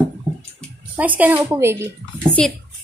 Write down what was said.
Mais ka ng upo, baby. Sit.